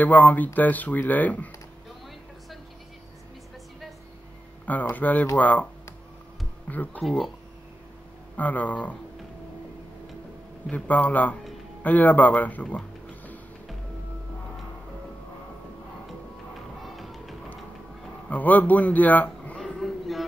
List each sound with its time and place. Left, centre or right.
0.0 s speech: left
4.6 s speech: centre
6.7 s speech: left
7.0 s speech: centre
8.4 s speech: centre
10.7 s speech: centre
16.8 s music: centre
18.3 s a man's voice: centre
19.6 s a sound: centre